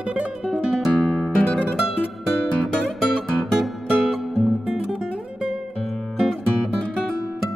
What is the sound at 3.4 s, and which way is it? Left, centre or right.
Music, centre.